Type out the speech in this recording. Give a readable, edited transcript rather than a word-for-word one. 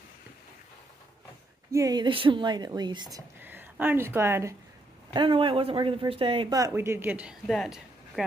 Yay, there's some light at least. I'm just glad. I don't know why it wasn't working the first day, but we did get that.